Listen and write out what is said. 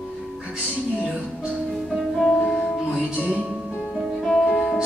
Как синий лед, мой день.